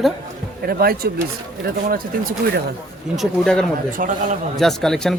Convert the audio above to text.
এটা 22-24, এটা তোমার আছে 320 টাকা। 320 টাকার মধ্যে। ছটা কালার পাবে। Just collection.